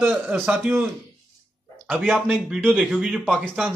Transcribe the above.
साथियों, अभी आपने एक वीडियो देखी होगी जो पाकिस्तान।